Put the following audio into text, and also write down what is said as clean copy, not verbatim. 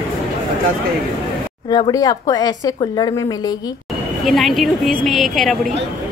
50 का एक है। रबड़ी आपको ऐसे कुल्हड़ में मिलेगी। ये 90 रुपीज़ में एक है रबड़ी।